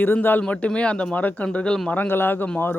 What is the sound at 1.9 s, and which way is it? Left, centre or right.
Speech, left.